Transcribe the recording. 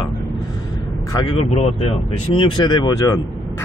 가격을 물어봤대요. 16세대 버전.